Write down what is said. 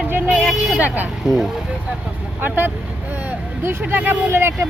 জন্য 100 টাকা, অর্থাৎ 200 টাকা মূল্যের একটা।